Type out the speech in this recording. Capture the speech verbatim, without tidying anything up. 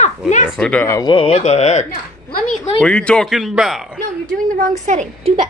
What the, what the, what, what the heck? No, let me, let me. What are you talking about? No, you're doing the wrong setting. Do that.